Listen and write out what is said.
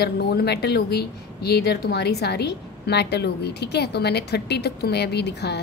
Non metal हो गई, ये इधर तुम्हारी सारी मेटल हो गई, ठीक है। तो मैंने 30 तक तुम्हें अभी दिखाया।